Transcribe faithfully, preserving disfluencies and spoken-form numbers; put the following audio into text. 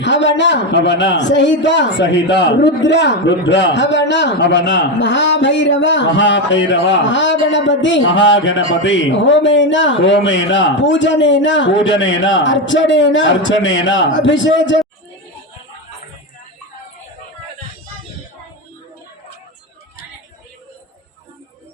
హవన హవన సహిత సహిత రుద్ర రుద్ర హవన హవన మహాభైరవ మహాభైరవ మహాగణపతి మహాగణపతి హోమేన హోమేన పూజనేన పూజనేన అర్చనేన అర్చనేన అభిషేచ.